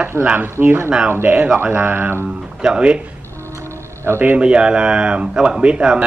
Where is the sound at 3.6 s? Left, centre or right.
Right.